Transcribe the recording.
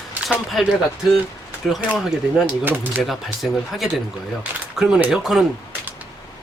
1800와트를 허용하게 되면 이거는 문제가 발생을 하게 되는 거예요. 그러면 에어컨은